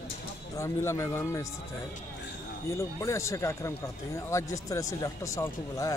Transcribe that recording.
रामलीला मैदान में स्थित है। ये लोग बड़े अच्छे कार्यक्रम करते हैं। आज जिस तरह से डॉक्टर साहब को बुलाया।